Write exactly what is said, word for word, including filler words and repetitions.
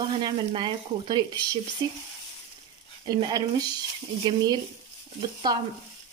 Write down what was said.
هنعمل معاكم طريقة الشيبسي المقرمش الجميل بالطعم.